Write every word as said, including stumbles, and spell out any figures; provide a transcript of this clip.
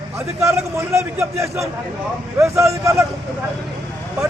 అధికారులకు మొన్ననే విజ్ఞప్తి చేసినాం, వ్యవసాయ అధికారులకు.